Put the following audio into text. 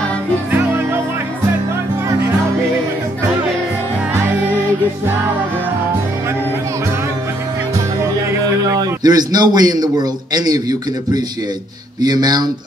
Now I know why he said 9:30. There is no way in the world any of you can appreciate the amount.